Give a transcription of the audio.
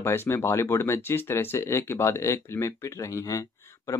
2022 में बॉलीवुड में जिस तरह से एक के बाद एक फिल्में पिट रही हैं,